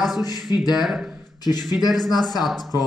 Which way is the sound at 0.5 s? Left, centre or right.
Left.